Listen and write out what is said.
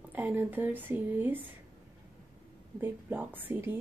Another series, big block series.